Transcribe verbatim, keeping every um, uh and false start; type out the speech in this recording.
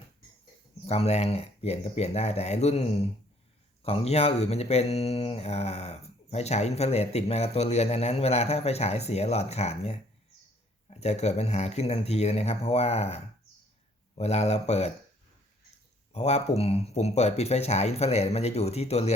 ความแรงเนี่ยเปลี่ยนก็เปลี่ยนได้แต่รุ่น ของยี่ห้ออื่นมันจะเป็น ไฟฉายอินฟราเรดติดมากับตัวเรือนอันนั้นเวลาถ้าไฟฉายเสียหลอดขาดเนี่ย จะเกิดปัญหาขึ้นทันทีเลยนะครับเพราะว่า เวลาเราเปิด เพราะว่าปุ่มปุ่มเปิดปิดไฟฉายอินฟราเรดมันจะอยู่ที่ตัวเรือน